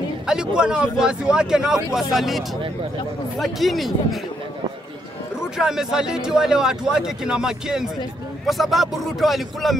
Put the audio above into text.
Alikuwa na wafuasi wake na kuwasaliti, lakini Ruto amesaliti wale watu wake kina Mackenzie, kwa sababu Ruto alikula.